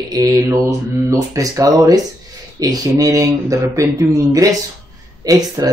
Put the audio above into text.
Los pescadores generen de repente un ingreso extra.